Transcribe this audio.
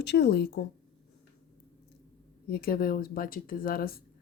Чаглику, яке ви ось бачите зараз.